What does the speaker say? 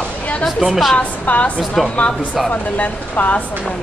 Ja, dat is Pasen. Dan maken ze van de lente Pasen.